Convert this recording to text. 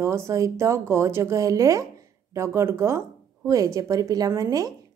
ଡ ସହିତ ଗ ଯୋଗ ହେଲେ ଡଗଡ଼ଗ ହୁଏ। ଯେପରି ପିଲାମାନେ।